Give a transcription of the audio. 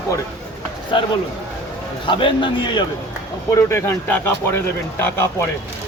পরে স্যার বলুন, খাবেন না নিয়ে যাবেন? পরে উঠে খান, টাকা পরে দেবেন, টাকা পরে।